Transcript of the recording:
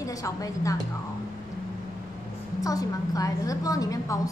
的小杯子蛋糕，造型蛮可爱的，可是不知道里面包。